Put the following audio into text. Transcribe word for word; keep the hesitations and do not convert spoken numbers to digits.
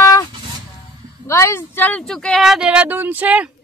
Guys चल चुके हैं देहरादून से।